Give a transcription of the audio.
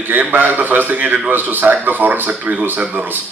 He came back, the first thing he did was to sack the foreign secretary who said the